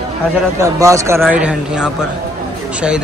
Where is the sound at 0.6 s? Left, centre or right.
Centre.